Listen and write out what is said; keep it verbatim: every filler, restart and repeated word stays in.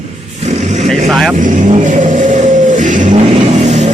ใช้ซ้ายครับ